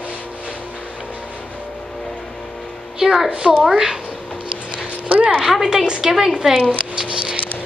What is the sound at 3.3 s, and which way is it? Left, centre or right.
Speech, right.